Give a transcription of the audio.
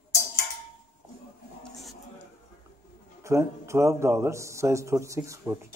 $12, size 36, 42.